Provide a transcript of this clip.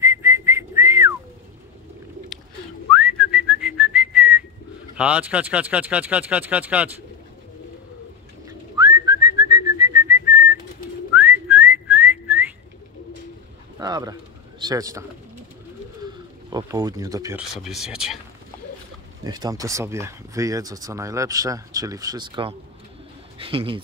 Chodź, chodź, chodź, chodź, chodź, chodź, chodź, chodź, chodź. Dobra, siedź tam. Po południu dopiero sobie zjecie. Niech tamte sobie wyjedzą co najlepsze, czyli wszystko i nic.